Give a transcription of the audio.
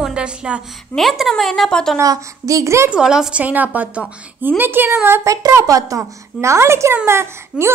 வண்டர்ஸில் நேற்று நம்ம என்ன பார்த்தோன்னா the Great Wall of China பார்த்தோம். இன்றைக்கி நம்ம பெட்ரா பார்த்தோம். நாளைக்கு நம்ம நியூ